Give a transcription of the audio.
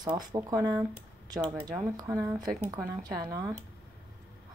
صاف بکنم، جابجا می‌کنم. فکر می‌کنم که الان.